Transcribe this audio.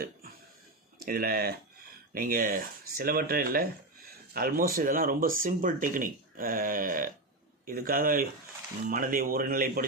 இதில் நீங்கள் சிலவற்றை இல்லை, ஆல்மோஸ்ட் இதெல்லாம் ரொம்ப சிம்பிள் டெக்னிக். இதுக்காக மனதை ஒருநிலைப்படுத்தி.